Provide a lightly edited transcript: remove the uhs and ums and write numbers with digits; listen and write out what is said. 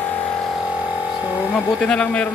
So mabuti na lang meron.